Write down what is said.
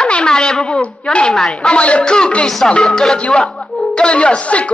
နိုင်ပါတယ်ဘိုးဘိုးပြောနိုင်ပါတယ် အမယခုကိစ္စကိုကလပြူကစစ်